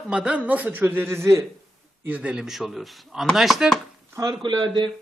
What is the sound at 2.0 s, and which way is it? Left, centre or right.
Speech, centre.